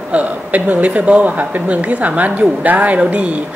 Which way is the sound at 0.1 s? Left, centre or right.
Right.